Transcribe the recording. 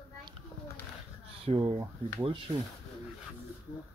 Все, и больше.